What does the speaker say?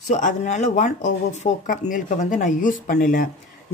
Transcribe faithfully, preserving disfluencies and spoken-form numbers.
So அதனால one over four cup மில்கை வந்து நான் யூஸ் பண்ணலை.